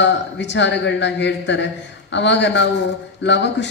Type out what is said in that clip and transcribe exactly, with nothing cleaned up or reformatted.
ವಿಚಾರಗಳನ್ನ ಹೇಳ್ತಾರೆ. ಅವಾಗ ನಾವು ಲವಕುಶ.